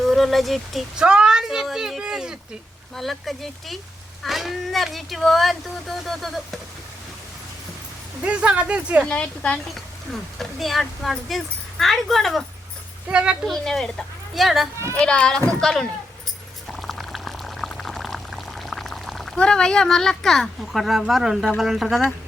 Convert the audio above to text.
ఊరోళ్ళ జిట్టి, Soni జిట్టి, beer జిట్టి, Mallakka జిట్టి, అందరు జిట్టి. ఓ తూ తూ తూ తూ తూ. దిల్సమ్మా, దిల్సి. ఇలా పెట్టు కంటి. అటు దినుసు ఆడికి కూడా పో. ఇక్కడ పెట్టు. ఈయన పెడతా. ఏడ? ఈడ ఆడ కుక్కలు ఉన్నాయి. కూర వయ్యా మల్లక్క. ఒక రవ్వ, రెండు రవ్వలు అంటారు కదా.